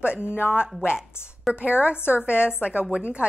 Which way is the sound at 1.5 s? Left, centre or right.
Right.